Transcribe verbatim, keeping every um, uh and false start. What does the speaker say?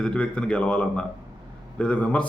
ఎదుటి వ్యక్తిని గెలవాలన్నా లేదా విమర్శ.